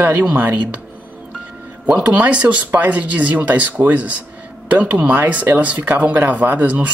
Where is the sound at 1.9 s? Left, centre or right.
Right.